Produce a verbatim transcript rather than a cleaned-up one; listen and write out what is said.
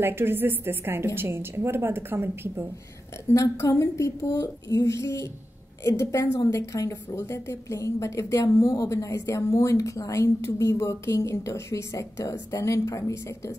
Like to resist this kind of Yeah. change. And what about the common people? Now, common people usually, it depends on the kind of role that they're playing, but if they are more urbanized, they are more inclined to be working in tertiary sectors than in primary sectors.